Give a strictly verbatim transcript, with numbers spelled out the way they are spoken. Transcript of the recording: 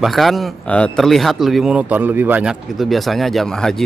Bahkan eh, terlihat lebih monoton, lebih banyak itu biasanya jamaah haji.